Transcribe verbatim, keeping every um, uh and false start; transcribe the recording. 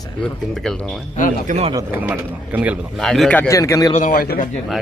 కిందకి వెళ్దామా? కింద మాట్లాడదాం, కింద మాట్లాడదాం, కిందకి వెళ్ళిపోదాం. మీరు కట్ చేయండి, కిందకి వెళ్ళిపోదాం, వాయిస్ కట్ చేయండి.